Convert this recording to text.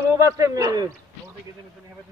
මූ පස්සෙන් මේ.